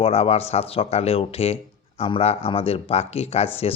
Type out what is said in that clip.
পর আবার সাত সকালে উঠে আমরা আমাদের বাকি কাজ শেষ।